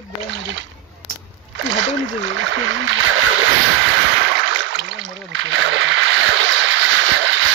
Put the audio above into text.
तू हटो नीचे। इसके। मेरे को।